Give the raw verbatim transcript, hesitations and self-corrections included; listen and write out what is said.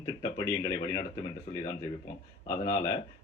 திட்டப்படி எங்களை வழிநடத்தும் என்று சொல்லி தான் ஜெபிப்போம். அதனால்.